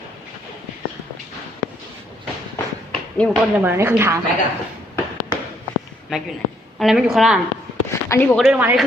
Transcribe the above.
นี่ผมก็เดินมานี่คือทาง แม็กอะ แม็กอยู่ไหน อะไรไม่อยู่ข้างล่าง อันนี้ผมก็เดินมานี่คือ